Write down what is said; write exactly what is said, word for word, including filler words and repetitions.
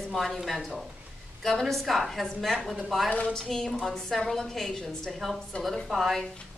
Monumental. Governor Scott has met with the BILO team on several occasions to help solidify